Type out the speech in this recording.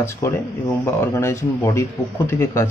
করে এবং বা অর্গানাইজেশন বডির পক্ষ থেকে কাজ।